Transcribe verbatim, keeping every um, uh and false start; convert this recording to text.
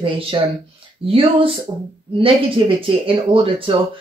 Use negativity in order to.